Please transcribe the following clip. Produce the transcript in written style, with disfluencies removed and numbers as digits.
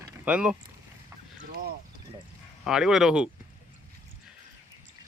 അതെന്തോ അടിപൊളി രോഹു.